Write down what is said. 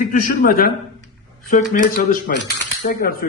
Düşürmeden sökmeye çalışmayın. Tekrar söylüyorum.